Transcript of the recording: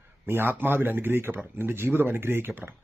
നീ ആത്മാവിൽ അനുഗ്രഹിക്കപ്പെടണം. നിന്റെ ജീവിതം അനുഗ്രഹിക്കപ്പെടണം.